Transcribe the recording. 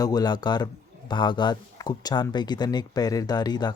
गोलाकार भागात खूप छानपैकी त्यांनी एक पेहेरेदारी.